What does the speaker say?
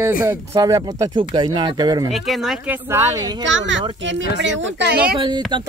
Sabe a patachuca y nada que verme. Es que no es que sabe, es el olor que mi pregunta es.